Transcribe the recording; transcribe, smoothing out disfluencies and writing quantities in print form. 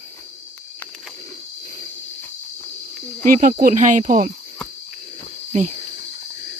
มีผักกูดให้พร้อม นี่